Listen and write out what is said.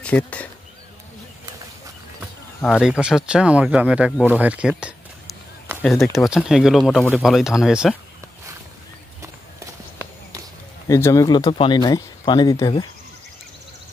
ক্ষেত। আর এই পাশে হচ্ছে আমার গ্রামের এক বড় ভাইয়ের ক্ষেত। এসে দেখতে পাচ্ছেন, এগুলো মোটামুটি ভালোই ধান হয়েছে। এই জমিগুলো তো পানি নাই, পানি দিতে হবে।